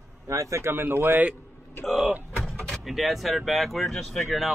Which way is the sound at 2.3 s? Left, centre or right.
Centre.